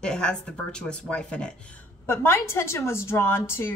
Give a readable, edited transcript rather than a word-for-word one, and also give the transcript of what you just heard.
It has the virtuous wife in it. But my attention was drawn to